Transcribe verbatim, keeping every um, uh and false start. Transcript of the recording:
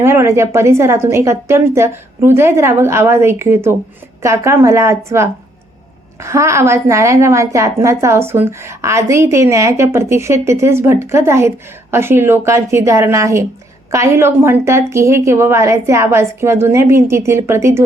शनिवारवाड्याच्या परिसरातून एक अत्यंत हृदयद्रावक आवाज ऐकू येतो, "काका, मला वाचवा." हा आवाज नारायणरावांच्या आत्म्याचा असून आजही ते न्यायाच्या प्रतीक्षेत तेथेच भटकत आहेत, अशी लोकांची धारणा आहे. काही लोक म्हणतात की हे केवळ वाऱ्याचे आवाज किंवा जुन्या भिंतीतील प्रतिध्वनी.